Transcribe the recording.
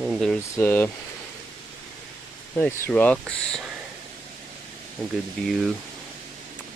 And there's nice rocks, a good view.